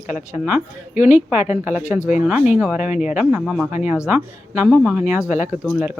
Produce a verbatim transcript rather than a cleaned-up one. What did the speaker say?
Collection தான். Unique pattern collections வேணும்னா நீங்கள் வர வேண்டிய இடம் நம்ம மகன்யாஸ் தான். நம்ம மகன்யாஸ் விளக்கு தூணில் இருக்க.